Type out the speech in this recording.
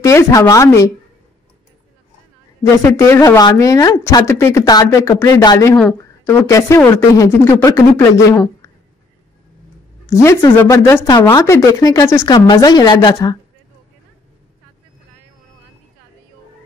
तेज हवा में, जैसे तेज हवा में ना छत पे कतार पे कपड़े डाले हों तो वो कैसे उड़ते हैं जिनके ऊपर क्लिप लगे हों। ये तो जबरदस्त था, वहां पे देखने का तो इसका मजा ही अलग था।